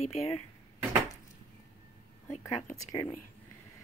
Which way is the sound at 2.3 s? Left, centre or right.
Left.